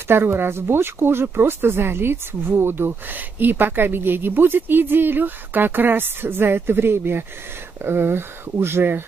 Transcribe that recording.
Второй раз бочку уже просто залить воду. И пока меня не будет неделю, как раз за это время уже